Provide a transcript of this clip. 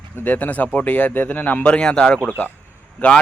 ഇദ്ദേഹത്തിനെ സപ്പോർട്ട് ചെയ്യുക. ഇദ്ദേഹത്തിന്റെ നമ്പർ ഞാൻ താഴെ കൊടുക്കാം.